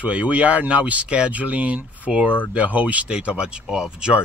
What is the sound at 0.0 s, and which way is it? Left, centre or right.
Speech, right.